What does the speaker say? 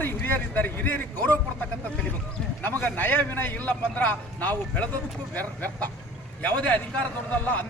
ಹಿರಿಯರಿದ್ದಾರೆ, ಹಿರಿಯರಿಗೆ ಗೌರವ ಕೊಡ್ತಕ್ಕಂಥ ಕಲಿಬೇಕು. ನಮಗೆ ನಯ ವಿನಯ ಇಲ್ಲಪ್ಪ ಅಂದ್ರೆ ನಾವು ಬೆಳೆದದಕ್ಕೂ ವ್ಯರ್ಥ. ಯಾವುದೇ ಅಧಿಕಾರ ದೊಡ್ಡದಲ್ಲ.